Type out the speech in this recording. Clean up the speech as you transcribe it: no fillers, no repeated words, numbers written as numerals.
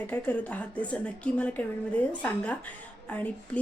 काय करत आहात ते नक्की मला कमेंटमध्ये सांगा आणि प्लीज.